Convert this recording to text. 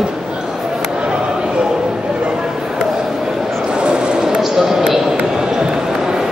Let's look at me.